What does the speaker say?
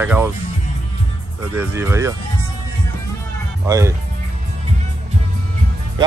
Pegar os adesivos aí, ó. Olha aí.